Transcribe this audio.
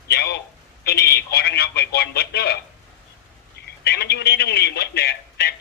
เดี๋ยวตัวนี้ขอระงับไว้ก่อนเบิดเด้อ แต่มันอยู่ในตรงนี้เบิดแหละแต่